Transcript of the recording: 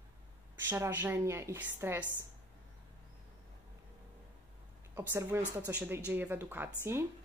przerażenie, ich stres, obserwując to, co się dzieje w edukacji.